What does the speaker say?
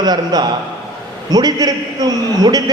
இருந்தா முடிந்திருக்கும்.